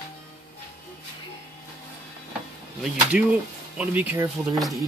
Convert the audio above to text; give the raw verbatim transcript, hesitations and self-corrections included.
But you do want to be careful, there is the